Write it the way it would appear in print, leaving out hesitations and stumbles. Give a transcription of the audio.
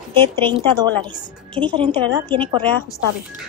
De $30. Qué diferente, ¿verdad? Tiene correa ajustable.